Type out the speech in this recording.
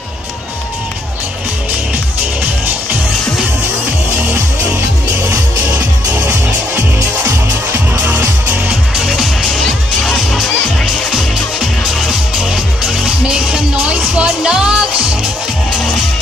Make some noise for Naksh.